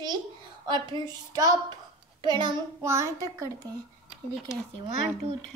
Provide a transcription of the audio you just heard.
3 और फिर स्टॉप, फिर हम वहाँ तक करते हैं। ये देखिए ऐसे 1 2 3।